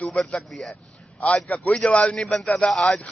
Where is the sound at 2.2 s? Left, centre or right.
Centre.